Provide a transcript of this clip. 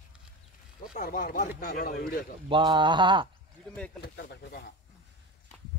बाहर बाहर बाहर वीडियो बा। वीडियो में एक।